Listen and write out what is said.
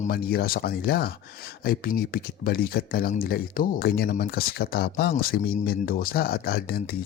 Manira sa kanila ay pinipikit balikat na lang nila ito. Ganyan naman kasi katapang si Maine Mendoza at Alden.